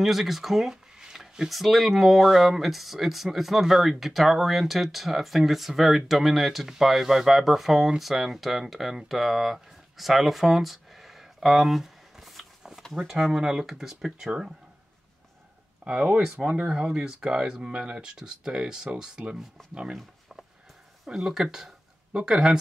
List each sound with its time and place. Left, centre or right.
0.0 s speech: centre
15.8 s speech: right
21.1 s speech: centre